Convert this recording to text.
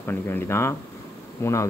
பண்ணிக்க வேண்டியதான். மூணாவது.